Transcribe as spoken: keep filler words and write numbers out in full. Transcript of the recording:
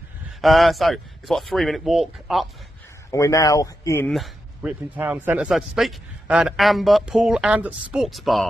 Uh, so it's what, a three minute walk up, and we're now in Ripley Town Centre, so to speak, and Amber Pool and Sports Bar.